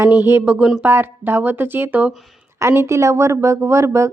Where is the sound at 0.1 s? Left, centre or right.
Right.